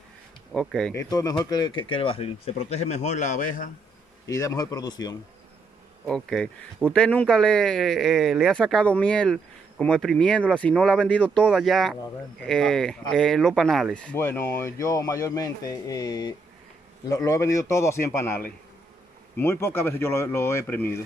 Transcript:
Ok. Esto es mejor que el barril. Se protege mejor la abeja y da mejor producción. Ok. ¿Usted nunca le ha sacado miel como exprimiéndola, si no la ha vendido toda ya en los panales? Bueno, yo mayormente lo he vendido todo así en panales. Muy pocas veces yo lo he exprimido.